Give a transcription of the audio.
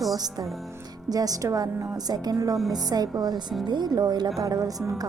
చూస్తాడు. జస్ట్ 1 సెకండ్లో మిస్ అయిపోవాల్సింది, లోయలో పడవలసింది.